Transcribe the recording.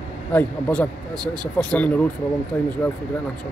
Aye, I'm buzzing. It's the first one on the road for a long time as well for Gretna. So.